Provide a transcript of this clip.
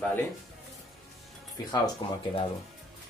¿Vale? Fijaos cómo ha quedado.